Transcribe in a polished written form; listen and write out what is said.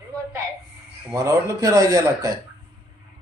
मग काय? मला वाटलं फिरायला गेला काय.